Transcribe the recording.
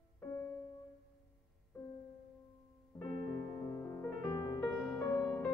(no speech)